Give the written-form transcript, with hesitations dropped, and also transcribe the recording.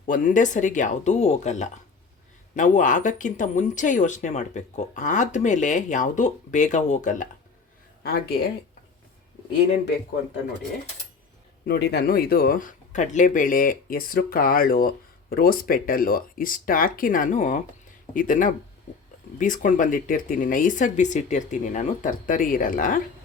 ಒಂದೇ ಸರಿಗೆ ಯಾವುದೂ ಹೋಗಲ್ಲ. ನಾವು ಆಗಕ್ಕಿಂತ ಮುಂಚೆ ಯೋಚನೆ ಮಾಡಬೇಕು, ಆದಮೇಲೆ ಯಾವುದೂ ಬೇಗ ಹೋಗಲ್ಲ. ಹಾಗೆ ಏನೇನು ಬೇಕು ಅಂತ ನೋಡಿ. ನೋಡಿ, ನಾನು ಇದು ಕಡಲೆಬೇಳೆ, ಹೆಸ್ರು ಕಾಳು, ರೋಸ್ ಪೆಟಲ್ಲು ಇಷ್ಟು ಹಾಕಿ ನಾನು ಇದನ್ನು ಬೀಸ್ಕೊಂಡು ಬಂದಿಟ್ಟಿರ್ತೀನಿ. ನೈಸಾಗಿ ಬೀಸಿಟ್ಟಿರ್ತೀನಿ ನಾನು, ತರ್ತರಿ ಇರಲ್ಲ.